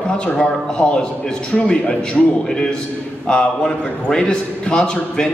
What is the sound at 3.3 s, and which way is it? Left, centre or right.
A man's voice, centre.